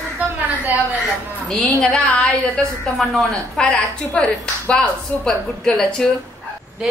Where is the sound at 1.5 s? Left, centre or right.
Centre.